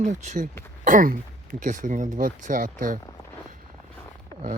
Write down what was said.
Ночі, яке сьогодні 20.